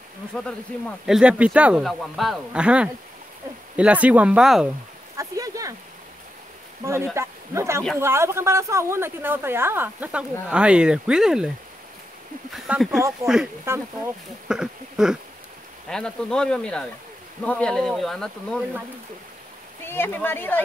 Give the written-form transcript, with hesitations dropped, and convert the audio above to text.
Nosotros decimos aquí. El despistado. El aguambado. Ajá. El así guambado. Así allá. Bonita, no están jugando porque embarazó a una y tiene otra ya. No están jugando. Ay, descuídele. Tampoco, tampoco. Ahí anda tu novio, mira. Ve. Novia, le digo yo, anda tu novio. Sí, es mi marido.